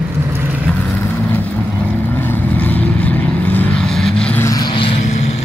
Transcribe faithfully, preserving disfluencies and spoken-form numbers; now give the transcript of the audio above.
(no speech)